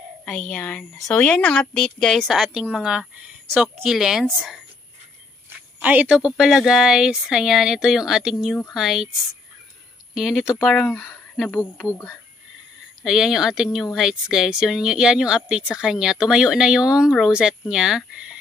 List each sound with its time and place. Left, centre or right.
0.2 s speech: left
0.7 s a woman's voice: centre
5.8 s a woman's voice: right
6.0 s speech: centre
10.1 s speech: centre
10.7 s a woman's voice: centre
13.0 s speech: centre